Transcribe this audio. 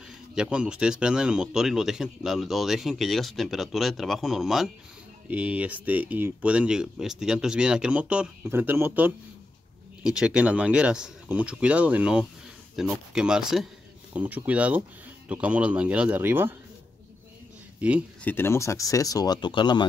Ya cuando ustedes prendan el motor y lo dejen que llegue a su temperatura de trabajo normal, y pueden ya entonces vienen aquí al motor, enfrente del motor, y chequen las mangueras con mucho cuidado de no quemarse. Con mucho cuidado tocamos las mangueras de arriba, y si tenemos acceso a tocar la manguera.